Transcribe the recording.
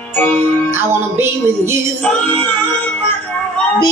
I want to be with you.